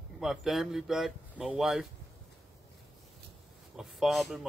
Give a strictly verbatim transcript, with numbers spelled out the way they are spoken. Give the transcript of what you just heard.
My family back, my wife, my father, my